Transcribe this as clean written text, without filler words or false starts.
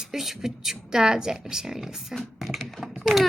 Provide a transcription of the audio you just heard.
3,5'da alacakmış annesi.